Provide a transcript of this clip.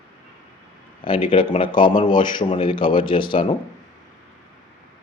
And ఇక్కడ మన common washroom అనేది కవర్ చేస్తాను.